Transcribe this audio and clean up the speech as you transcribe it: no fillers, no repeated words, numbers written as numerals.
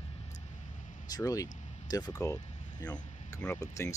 It's really difficult, you know, coming up with things.